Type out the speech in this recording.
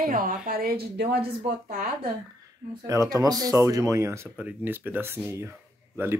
Ó, a parede deu uma desbotada. Não sei o que que Ela toma sol de aconteceu. manhã, essa parede, nesse pedacinho aí, ó. Dali.